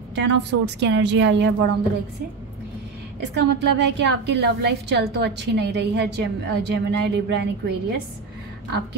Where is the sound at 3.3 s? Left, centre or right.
Right.